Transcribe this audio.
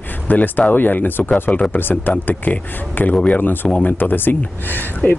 Del Estado y en su caso al representante que el gobierno en su momento designe.